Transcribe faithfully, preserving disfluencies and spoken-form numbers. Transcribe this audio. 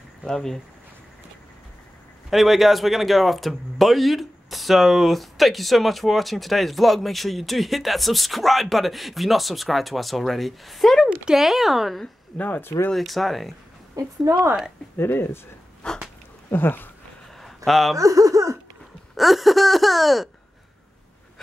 Love you. Anyway, guys, we're gonna go off to bed. So, thank you so much for watching today's vlog. Make sure you do hit that subscribe button if you're not subscribed to us already. Settle down. No, it's really exciting. It's not. It is. um.